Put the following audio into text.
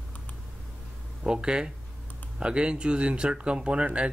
OK. Again choose insert component and